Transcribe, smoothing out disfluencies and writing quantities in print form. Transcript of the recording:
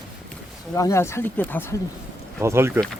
아니야, 살릴게. 다 살리. 다 살릴 거야.